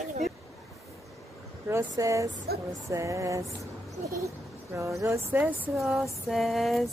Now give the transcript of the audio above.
Roses, roses. Roses, roses.